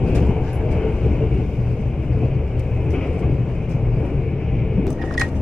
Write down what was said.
(no speech)